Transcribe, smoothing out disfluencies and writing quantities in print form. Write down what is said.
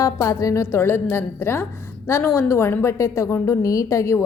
ಪಾತ್ರೆನೂ ತೊಳೆದ ನಂತರ ನಾನು ಒಂದು ಒಣಬಟ್ಟೆ ತಗೊಂಡು ನೀಟಾಗಿ.